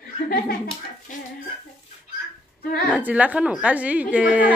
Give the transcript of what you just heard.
Nó chỉ là khăn nồng cái gì chứ.